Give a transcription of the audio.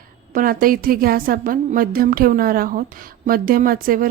पण आता इथे गॅस आपण मध्यम ठेवणार आहोत. मध्यम आचेवर.